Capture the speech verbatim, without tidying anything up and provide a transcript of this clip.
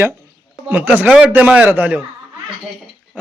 मग कसं काय वाटतंय माहेरात आल्यावर?